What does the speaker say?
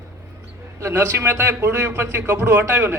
એટલે નરસિંહ મહેતાએ કુરડી ઉપરથી કપડું હટાવ્યું ને.